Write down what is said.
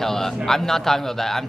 I'm not talking about that. I'm